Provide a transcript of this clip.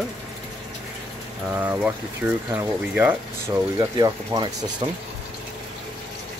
Walk you through kind of what we got. So we've got the aquaponics system.